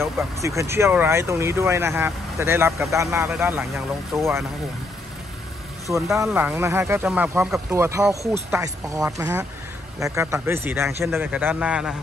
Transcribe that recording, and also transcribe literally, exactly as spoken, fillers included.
แบบ sequential light ตรงนี้ด้วยนะฮะ จะได้รับกับด้านหน้าและด้านหลังอย่างลงตัวนะครับผม ส่วนด้านหลังนะฮะก็จะมาพร้อมกับตัวท่อคู่สไตล์สปอร์ตนะฮะ และก็ตัดด้วยสีแดงเช่นเดียวกันกับด้านหน้านะฮะ